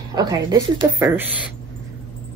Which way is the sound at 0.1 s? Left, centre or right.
Centre.